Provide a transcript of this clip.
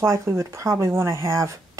Likely would probably want to have